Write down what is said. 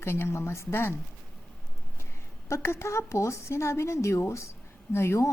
Kanyang mamasdan. Pagkatapos, sinabi ng Diyos, "Ngayon,